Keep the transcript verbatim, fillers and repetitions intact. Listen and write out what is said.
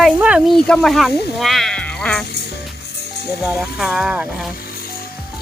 เมื่อมีกำมะถันอ่านะคะ เรียบร้อยแล้วค่ะนะคะ